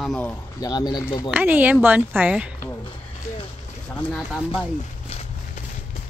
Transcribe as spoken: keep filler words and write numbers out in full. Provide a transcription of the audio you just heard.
Mama, oh. Diyan kami nagbobon. Ano yan? Bonfire? Oo. Diyan kami natambay.